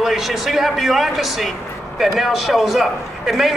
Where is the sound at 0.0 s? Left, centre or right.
Centre.